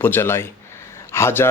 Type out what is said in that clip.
উপজেলায়। হাজার।